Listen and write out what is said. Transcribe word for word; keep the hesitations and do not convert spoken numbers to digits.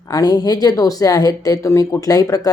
आणि हे जे डोसे आहेत ते तुम्ही कुठल्याही प्रकार.